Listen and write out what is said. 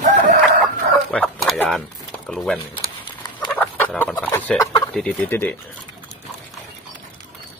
Wah, lumayan keluwen. Sarapan pagi sik. Titik.